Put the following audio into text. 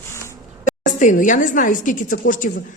Частину. Я не знаю, скільки це коштів.